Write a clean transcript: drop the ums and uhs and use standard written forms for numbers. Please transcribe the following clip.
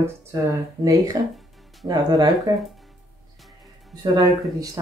Wordt het 9. Nou, de ruiker. Dus de ruiker die staat.